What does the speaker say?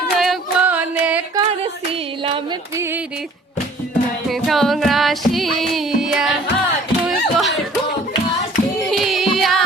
গোপনে করছিলাম পিরিত রাশিয়া।